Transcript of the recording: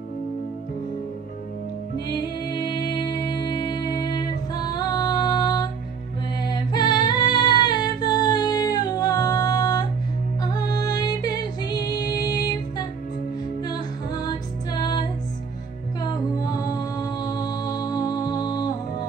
Near, far, wherever you are, I believe that the heart does go on.